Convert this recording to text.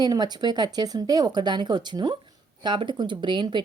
నేను మర్చిపోయి కట్ చేసి ఉంటే ఒకదానికి వచ్చును. కాబట్టి కొంచెం బ్రెయిన్ పెట్టి.